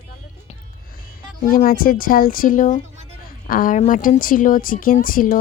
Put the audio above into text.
যে মাছের ঝাল ছিল, আর মাটন ছিল, চিকেন ছিল।